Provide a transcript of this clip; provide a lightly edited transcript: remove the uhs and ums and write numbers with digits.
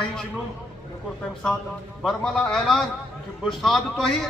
چھِ نوٚم۔ مےٚ کوٚر تَمہِ ساتہٕ برملا اعلان کہِ بہٕ سادٕ تۄہہِ۔